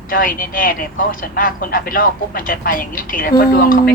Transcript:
จ้อยแน่ๆเลยเพราะว่าส่วนมากคนเอาไปลอกปุ๊บมันจะไปอย่างนี้ทุกทีเลยเพราะดวงเขาไม่